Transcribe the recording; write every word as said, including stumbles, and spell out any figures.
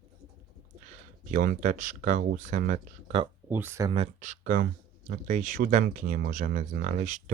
Piąteczka, ósemeczka, ósemeczka. No tej siódemki nie możemy znaleźć.